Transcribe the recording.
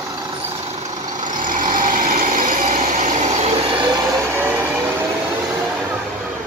(no speech)